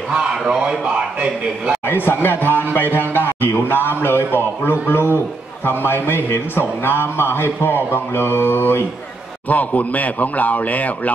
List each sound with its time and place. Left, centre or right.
0.3 s a man's voice: centre
2.0 s a man's voice: left
9.5 s a man's voice: left